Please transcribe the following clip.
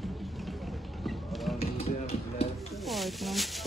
Покупают нам.